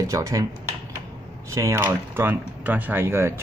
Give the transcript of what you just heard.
脚撑，先要装上一个。